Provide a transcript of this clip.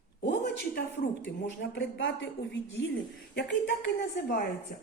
Овочі та фрукти можна придбати у відділі, який так і називається.